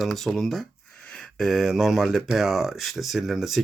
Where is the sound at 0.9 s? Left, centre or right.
Centre.